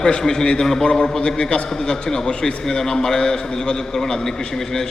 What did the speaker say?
Press machine এই ধরনের বড় বড় প্রজেক্ট নিয়ে কাজ করতে যাচ্ছেন, অবশ্যই স্ক্রিনে দেওয়া নাম্বারের সাথে যোগাযোগ করবেন। আধুনিক কৃষি মেশিনের।